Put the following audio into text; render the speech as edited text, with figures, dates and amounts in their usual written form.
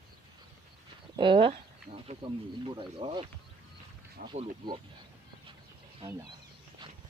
เออ หาเขาซ้ำนี่มันบ่ได้ดอก หาเขารวบๆ หาหยัง